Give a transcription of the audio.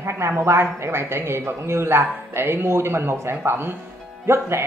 Hna Mobile để các bạn trải nghiệm và cũng như là để mua cho mình một sản phẩm rất rẻ.